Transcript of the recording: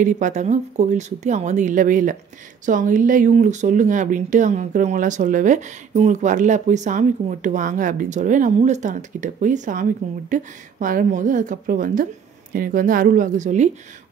தேடி பார்த்தாங்க கோவில் சுற்றி, அவங்க வந்து இல்லவே இல்லை. ஸோ அவங்க இல்லை, இவங்களுக்கு சொல்லுங்கள் அப்படின்ட்டு அங்கே இருக்கிறவங்களாம் சொல்லவே, இவங்களுக்கு வரல, போய் சாமி கும்பிட்டு வாங்க அப்படின்னு சொல்லவே, நான் மூலஸ்தானத்துக்கிட்ட போய் சாமி கும்பிட்டு வரும்போது அதுக்கப்புறம் வந்து எனக்கு வந்து அருள் வாக்கு சொல்லி.